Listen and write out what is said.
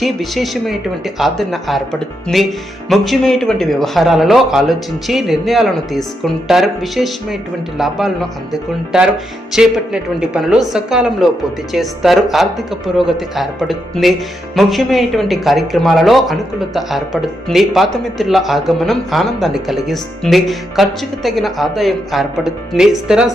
విశేషమైనటువంటి ఆదరణ ఏర్పడుతుంది. ముఖ్యమైనటువంటి వ్యవహారాలలో ఆలోచించి నిర్ణయాలను తీసుకుంటారు. విశేషమైనటువంటి లాభాలను అందుకుంటారు. చేపట్టినటువంటి పనులు సకాలంలో పూర్తి చేస్తారు. ఆర్థిక పురోగతి ఏర్పడుతుంది. ముఖ్యమైనటువంటి కార్యక్రమాలలో అనుకూలత ఏర్పడుతుంది. పాత మిత్రుల ఆగమనం ఆనందాన్ని కలిగిస్తుంది. ఖర్చుకు తగిన ఆదాయం ఏర్పడుతుంది. స్థిర